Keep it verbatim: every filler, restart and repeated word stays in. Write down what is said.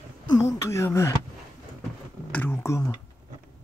Montujemy drugą.